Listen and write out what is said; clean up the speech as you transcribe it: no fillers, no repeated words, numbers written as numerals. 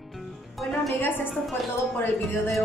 Bueno, amigas, esto fue todo por el video de